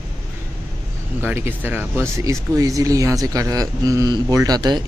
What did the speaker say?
गाड़ी किस तरह, बस इसको इजीली यहाँ से बोल्ट आता है।